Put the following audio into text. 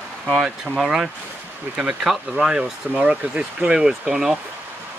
Alright, tomorrow we're going to cut the rails tomorrow because this glue has gone off.